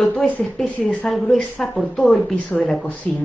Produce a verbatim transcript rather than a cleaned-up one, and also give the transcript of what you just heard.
Flotó esa especie de sal gruesa por todo el piso de la cocina.